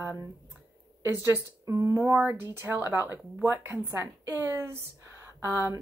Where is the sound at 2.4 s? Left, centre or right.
Right.